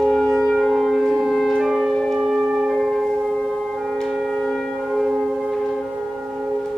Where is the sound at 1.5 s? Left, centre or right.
Centre.